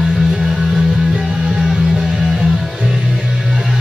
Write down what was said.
(no speech)